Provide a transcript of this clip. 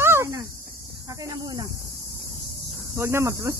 Akin na. Akin na muna. Huwag na, mas.